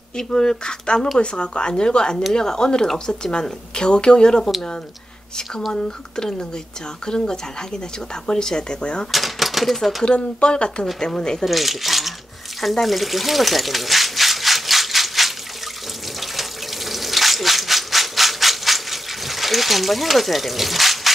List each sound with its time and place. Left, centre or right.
0.2 s speech: centre
5.7 s speech: centre
9.1 s speech: centre
10.0 s speech: left
11.4 s speech: centre
12.8 s a sound: centre